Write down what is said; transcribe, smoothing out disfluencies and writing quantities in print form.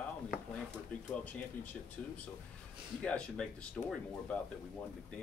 And you're playing for a Big 12 championship too. So you guys should make the story more about that we won McDaniel.